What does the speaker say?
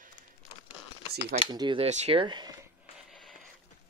Let's see if I can do this here.